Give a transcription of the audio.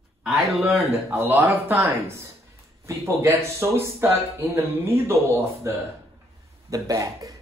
I learned a lot of times people get so stuck in the middle of the back.